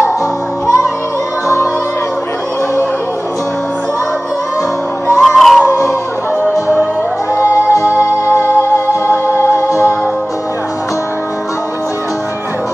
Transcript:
Carry you with me. So good.